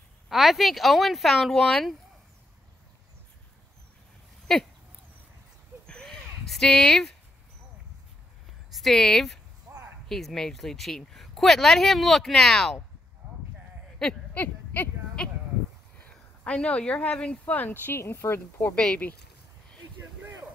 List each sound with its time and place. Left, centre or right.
0.3 s speech: centre
4.5 s speech: centre
5.9 s a sound: centre
6.7 s speech: centre
8.7 s speech: centre
9.7 s a sound: right
10.0 s speech: centre
14.0 s speech: centre
14.3 s speech: left
16.4 s speech: left
17.6 s speech: left
17.9 s speech: left